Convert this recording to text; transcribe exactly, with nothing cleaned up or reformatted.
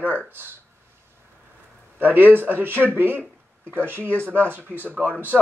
Arts. That is, as it should be, because she is the masterpiece of God himself.